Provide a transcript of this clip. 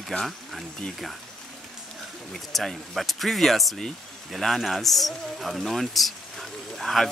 Bigger and bigger with time. But previously, the learners have not.